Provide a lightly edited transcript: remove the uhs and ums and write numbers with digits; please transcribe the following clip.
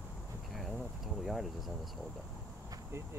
Okay, I don't know what the total yardage is on this hole, but. It